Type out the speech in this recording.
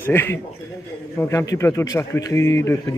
Donc un petit plateau de charcuterie de.